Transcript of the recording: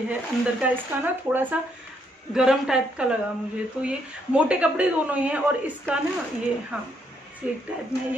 है अंदर का इसका ना थोड़ा सा गरम टाइप का लगा मुझे, तो ये मोटे कपड़े दोनों ही हैं। और इसका ना ये हाँ सिल्क टाइप में।